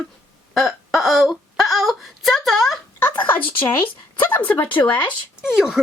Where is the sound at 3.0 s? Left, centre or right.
Left.